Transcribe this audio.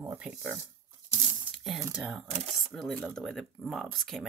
More paper. And I just really love the way the mauves came out.